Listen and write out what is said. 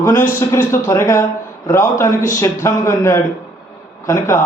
ప్రభుయేసుక్రీస్తు త్వరగా రావటానికి సిద్ధంగా ఉన్నాడు. కనుక.